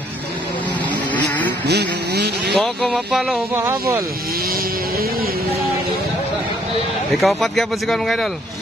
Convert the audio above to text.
Coco Mapalo humahabol. Ikaw pat gyapon si mga idol.